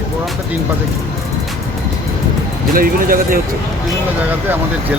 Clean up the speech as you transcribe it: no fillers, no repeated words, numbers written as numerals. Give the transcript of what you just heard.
প্রোগ্রামটা দিন পাঁচেক চলবে। জেলার বিভিন্ন জায়গাতেই হচ্ছে। বিভিন্ন জায়গাতে আমাদের জেলা।